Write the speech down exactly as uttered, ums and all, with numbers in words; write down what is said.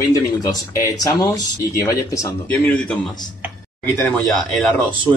veinte minutos. Echamos y que vaya espesando. diez minutitos más. Aquí tenemos ya el arroz.